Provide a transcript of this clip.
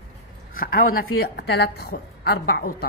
هون في 3 4 قطع.